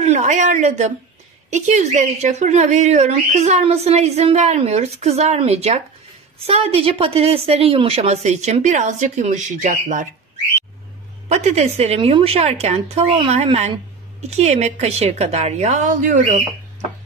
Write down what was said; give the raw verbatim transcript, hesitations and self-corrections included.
Fırını ayarladım. iki yüz derece fırına veriyorum. Kızarmasına izin vermiyoruz. Kızarmayacak. Sadece patateslerin yumuşaması için birazcık yumuşayacaklar. Patateslerim yumuşarken tavama hemen iki yemek kaşığı kadar yağ alıyorum.